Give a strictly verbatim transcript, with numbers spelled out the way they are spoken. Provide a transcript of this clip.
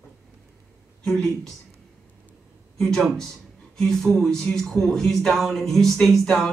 Who leaps? Who jumps? Who falls? Who's caught? Who's down? And who stays down?